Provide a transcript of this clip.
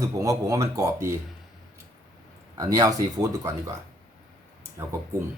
ผมว่ามันกรอบดี อันนี้เอาซีฟู้ดดูก่อนดีกว่า แล้วก็กุ้ง